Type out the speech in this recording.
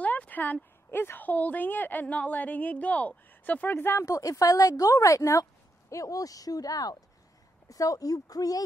Left hand is holding it and not letting it go. So for example, if I let go right now, it will shoot out. So you create